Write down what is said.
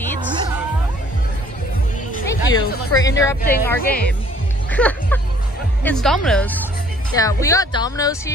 Eats. Thank you for interrupting our game. It's Domino's. Yeah, we got Domino's here.